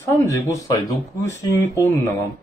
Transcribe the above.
35歳独身女が。